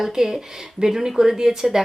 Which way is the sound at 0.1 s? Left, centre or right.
Centre.